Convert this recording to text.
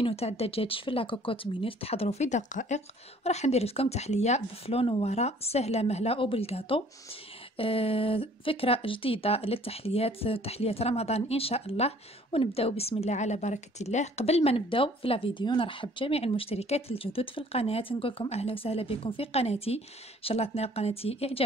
تاع الدجاج في la cocotte-minute تحضروا في دقائق. راح ندير لكم تحلية ب flan نواره سهلة مهله وبالكاطو. فكرة جديدة للتحليات، تحليات رمضان إن شاء الله. ونبداو بسم الله على بركة الله. قبل ما نبداو في la vidéo نرحب جميع المشتركات الجدد في القناة، نقول لكم أهلا وسهلا بكم في قناتي، إن شاء الله تنال قناتي إعجاب.